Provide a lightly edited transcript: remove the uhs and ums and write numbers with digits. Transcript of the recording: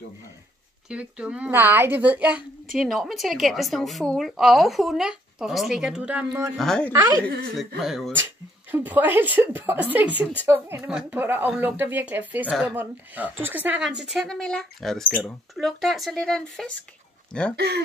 De er jo ikke dumme. Nej, det ved jeg. De er enormt intelligente, sådan nogle fugle. Og hunde. Hvorfor slikker du dig om munden? Nej, du skal ikke slikke mig i hovedet. Hun prøver hele tiden på at stikke sin tunge ind i munden på dig, og hun lugter virkelig af fisk ud af munden. Ja. Du skal snart rense tænder, Milla. Ja, det skal du. Du lugter altså lidt af en fisk. Ja.